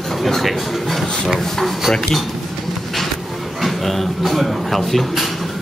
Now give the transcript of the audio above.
Okay, so brekkie, healthy.